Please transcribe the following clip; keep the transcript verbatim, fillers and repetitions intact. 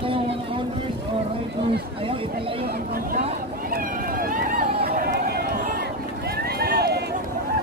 Mga owners or riders, ayaw ipalayo ang bangka.